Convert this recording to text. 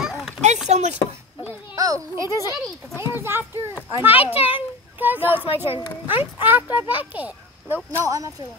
It's so much fun. Okay. Oh, it doesn't. Annie, Claire's after my turn. No, it's my turn. I'm after Beckett. Nope. No, I'm after.